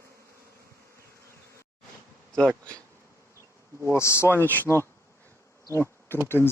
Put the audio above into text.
Так, було сонячно. О, трутень.